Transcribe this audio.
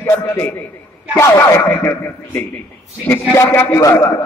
Day क्या होता है? टीचर्स डे, शिक्षक दिवस।